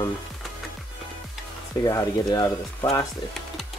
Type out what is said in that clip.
Let's figure out how to get it out of this plastic.